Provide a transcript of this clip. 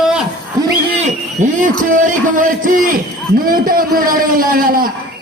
తిరిగి ఈ చివరికి వచ్చి 103 అడుగులు లాగాల.